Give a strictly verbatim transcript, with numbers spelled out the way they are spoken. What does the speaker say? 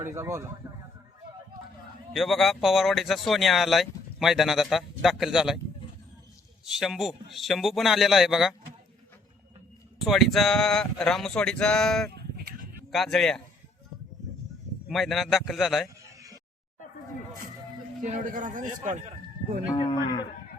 हे बघा, पवारवाडीचा सोन्या आलाय मैदानात, आता दाखल झालाय. शंभू शंभू पण आलेला आहे बघा. स्वाडीचा, रामस्वाडीचा काजळ्या मैदानात दाखल झालाय. शेनवडीकरांचा मिस कॉल दोन्ही.